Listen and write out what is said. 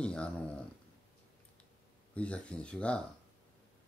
藤崎選手が。